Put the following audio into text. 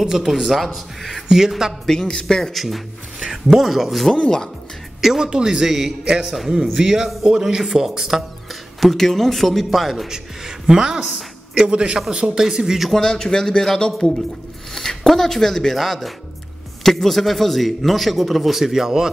Todos atualizados e ele tá bem espertinho. Bom, jovens, vamos lá. Eu atualizei essa ROM via OrangeFox, tá? Porque eu não sou Mi Pilot. Mas eu vou deixar para soltar esse vídeo quando ela estiver liberada ao público. Quando ela estiver liberada, o que que você vai fazer? Não chegou para você via OTA?